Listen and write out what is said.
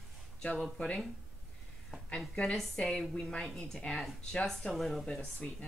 Jell-O pudding. I'm going to say we might need to add just a little bit of sweetness.